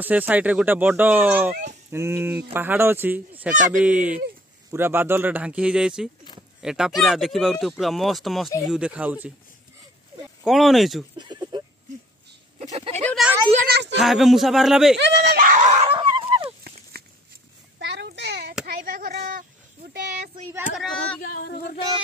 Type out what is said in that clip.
ସେ ସାଇଡରେ ଗୋଟେ ବଡ ପାହାଡ଼ ଅଛି, ସେଟା ବି ପୁରା ବାଦଲରେ ଢାଙ୍କି ହେଇଯାଇଛି। ଏଟା ପୁରା ଦେଖିପାରୁଥିବ, ପୁରା ମସ୍ତ ମସ୍ତ ଭିଉ ଦେଖାଯାଉଛି। କଣ ନେଇଛୁ? ହଁ, ଏବେ ମୂଷା ବାହାରିଲା ବେ। ତାର ଗୋଟେ ଖାଇବା ଘର, ଗୋଟେ ଶୋଇବା ଘର, ଗୋଟେ।